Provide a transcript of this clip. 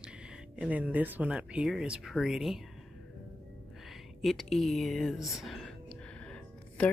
And then this one up here is pretty. It is